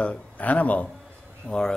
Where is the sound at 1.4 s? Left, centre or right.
Centre.